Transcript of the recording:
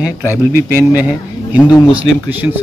है, ट्राइबल भी पेन में है, हिंदू, मुस्लिम, क्रिश्चियन।